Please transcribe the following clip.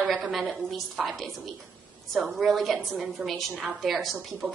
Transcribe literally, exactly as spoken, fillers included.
I recommend at least five days a week. So really getting some information out there so people